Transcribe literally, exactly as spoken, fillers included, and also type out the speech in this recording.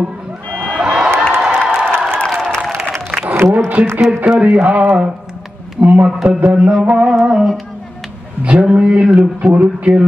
सोच के करिहा मतदनवा जमीलपुर के।